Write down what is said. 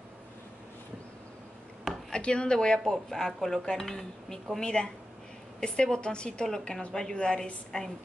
Aquí es donde voy a colocar mi comida. Este botoncito lo que nos va a ayudar es a